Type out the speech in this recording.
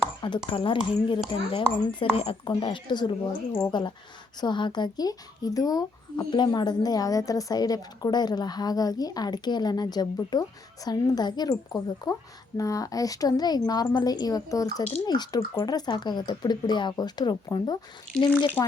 ಅದು ಕಲರ್ ಹೇಗಿರುತ್ತೆ ಅಂದರೆ ಒಂದು ಸರಿ ಹತ್ಕೊಂಡ್ರೆ ಅಷ್ಟು ಸುಲಭವಾಗಿ ಹೋಗಲ್ಲ. ಸೊ ಹಾಗಾಗಿ ಇದು ಅಪ್ಲೈ ಮಾಡೋದ್ರಿಂದ ಯಾವುದೇ ಥರ ಸೈಡ್ ಎಫೆಕ್ಟ್ ಕೂಡ ಇರೋಲ್ಲ. ಹಾಗಾಗಿ ಆ ಅಡಿಕೆ ಎಲೆನ ಜಬ್ಬಿಟ್ಟು ಸಣ್ಣದಾಗಿ ರುಬ್ಕೋಬೇಕು. ಎಷ್ಟು ಅಂದರೆ ಈಗ ನಾರ್ಮಲಿ ಇವಾಗ ತೋರಿಸ್ತಾ ಇದ್ದೀನಿ, ಇಷ್ಟು ರುಬ್ಕೊಂಡ್ರೆ ಸಾಕಾಗುತ್ತೆ. ಪುಡಿ ಪುಡಿ ಆಗುವಷ್ಟು ರುಬ್ಕೊಂಡು ನಿಮಗೆ.